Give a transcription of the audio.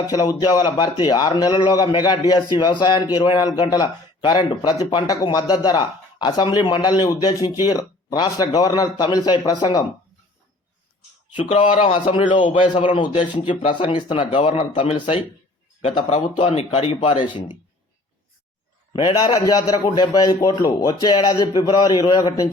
లక్షల ఉద్యోగాల భర్తీ, 6 నెలల్లోగా మెగా డిఎస్సి, వ్యవసాయానికి 24 గంటల కరెంటు, ప్రతి పంటకు మద్దతు ధర. అసెంబ్లీ మండలిని ఉద్దేశించి రాష్ట్ర గవర్నర్ తమిళిసై ప్రసంగం. శుక్రవారం అసెంబ్లీలో ఉభయ సభలను ఉద్దేశించి ప్రసంగిస్తున్న గవర్నర్ తమిళిసై గత ప్రభుత్వాన్ని కడిగిపారేసింది. మేడారం జాతరకు 75 కోట్లు. వచ్చే ఏడాది ఫిబ్రవరి 21 నుంచి.